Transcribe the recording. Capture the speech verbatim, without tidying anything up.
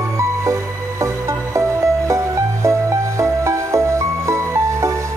(no speech)